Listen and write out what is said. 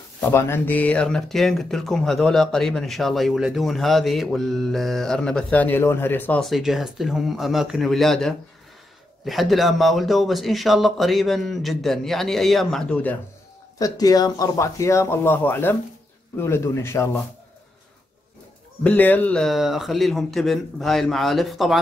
طبعا عندي أرنبتين قلت لكم هذولا قريبا إن شاء الله يولدون، هذه والأرنبة الثانية لونها رصاصي، جهزت لهم أماكن الولادة، لحد الآن ما ولدوا، بس إن شاء الله قريبا جدا، يعني أيام معدودة، 3 أيام 4 أيام الله أعلم، ويولدون إن شاء الله. بالليل أخلي لهم تبن بهاي المعالف. طبعا.